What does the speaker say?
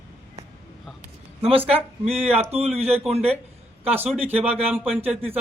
नमस्कार, मी अतुल विजय कोंडे, कासोडी खेबा ग्रामपंचायतीचा.